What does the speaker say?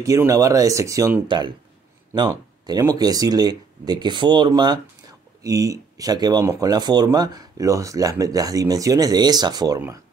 Quiero una barra de sección tal. No, tenemos que decirle de qué forma y, ya que vamos con la forma, las dimensiones de esa forma.